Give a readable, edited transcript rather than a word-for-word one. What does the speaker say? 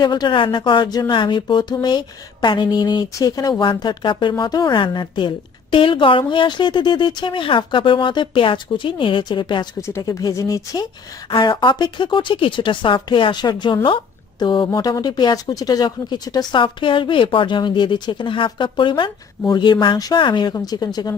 ভেজিটেবলটা রান্না করার জন্য আমি প্রথমেই প্যানে নিয়ে নিচ্ছি এখানে 1/3 কাপের মতো রান্নার তেল। তেল গরম হয়ে আসলে এতে দিয়ে দিচ্ছি আমি হাফ কাপের মতো পেঁয়াজ কুচি। নেড়ে চেড়ে পেঁয়াজ কুচিটাকে ভেজে নিচ্ছি আর অপেক্ষা করছি কিছুটা সফট হয়ে আসার জন্য। তো মোটামুটি পেঁয়াজ কুচিটা যখন কিছুটা সফট হয়ে আসবে, এ পর্যায়ে আমি দিয়ে দিচ্ছি এখানে হাফ কাপ পরিমাণ মুরগির মাংস। আমি এরকম চিকন চিকন